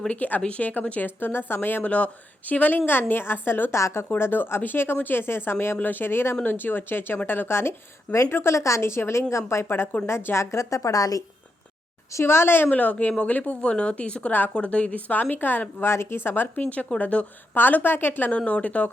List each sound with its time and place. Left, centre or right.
0.1 s a woman's voice: left
1.8 s speech: left
3.8 s speech: left
4.2 s a woman's voice: left
12.1 s a woman's voice: left
12.7 s a woman's voice: left
15.8 s speech: left
17.0 s speech: left
17.5 s a woman's voice: left
18.3 s speech: left